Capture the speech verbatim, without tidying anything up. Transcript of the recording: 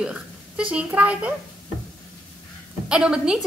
Te zien krijgen. En om het niet